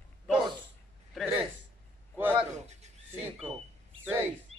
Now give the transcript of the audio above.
2, 3, 4, 5, 6.